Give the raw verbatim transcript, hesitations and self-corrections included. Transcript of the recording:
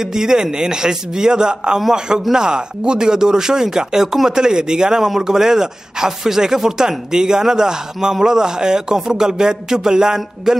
Diideen in xisbiyada ama xubnaha guddiga doorashooyinka ee ku matalaya deegaanada maamul goboleedyada xafiis ay ka furtaan deegaanada maamulada ee Koonfur Galbeed, Jubbaland.